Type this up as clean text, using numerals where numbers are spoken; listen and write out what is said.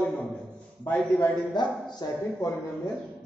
By dividing the second polynomial.